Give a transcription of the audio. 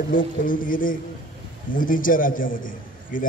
लोक पळून गेले मोदींच्या राज्यामध्ये. गेल्या.